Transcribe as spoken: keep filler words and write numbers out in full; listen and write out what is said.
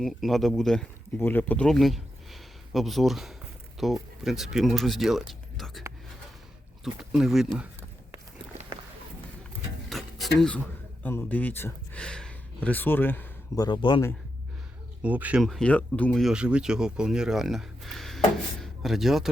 Надо буде более подробный обзор, то, в принципі, можу сделать. Так, тут не видно. Так, знизу, а ну дивіться. Ресори, барабани. В общем, я думаю, оживить його вполне реально. Радіатор.